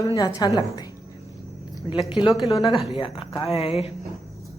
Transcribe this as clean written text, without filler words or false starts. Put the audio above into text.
घालून छान लागते. म्हटलं किलो किलो न घालूया आता काय आहे.